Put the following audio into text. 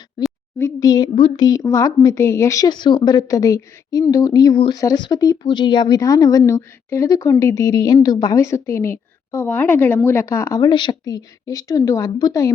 ವಿದ್ಯೆ, ಬುದ್ಧಿ, ವಾಗ್ಮಿತೆ, ಯಶಸ್ಸು ಬರುತ್ತದೆ. ಇಂದು ನೀವು ಸರಸ್ವತಿ ಪೂಜೆಯ ವಿಧಾನವನ್ನು ತಿಳಿದುಕೊಂಡಿದ್ದೀರಿ ಎಂದು ಭಾವಿಸುತ್ತೇನೆ. ಪವಾಡಗಳ ಮೂಲಕ ಅವಳ ಶಕ್ತಿ ಎಷ್ಟೊಂದು ಅದ್ಭುತ.